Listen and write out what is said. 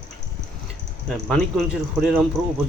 মানিকগঞ্জের হরিরামপুর।